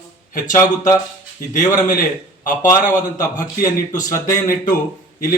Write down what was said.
ಹೆಚ್ಚಾಗುತ್ತಾ ಈ ದೇವರ ಮೇಲೆ ಅಪಾರವಾದಂಥ ಭಕ್ತಿಯನ್ನಿಟ್ಟು, ಶ್ರದ್ಧೆಯನ್ನಿಟ್ಟು ಇಲ್ಲಿ.